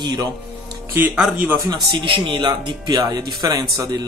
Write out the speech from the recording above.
Hero, che arriva fino a 16.000 dpi, a differenza del